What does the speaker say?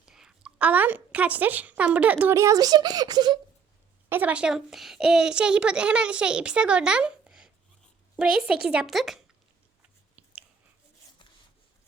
Alan kaçtır? Tam burada doğru yazmışım. Neyse, başlayalım. Hemen Pisagor'dan burayı 8 yaptık.